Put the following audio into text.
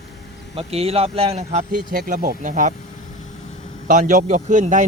เมื่อกี้รอบแรกนะครับที่เช็คระบบนะครับ ตอนยกขึ้นได้